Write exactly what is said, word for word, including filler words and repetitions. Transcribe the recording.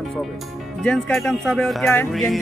सब है। जेंट्स का आइटम सब है। और क्या है?